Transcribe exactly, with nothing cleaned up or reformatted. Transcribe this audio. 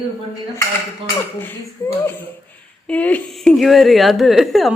பண்ணினா பார்த்துக்கோ, குக்கீஸ்க்கு பார்த்துக்கோ. இங்க பாரு, அது.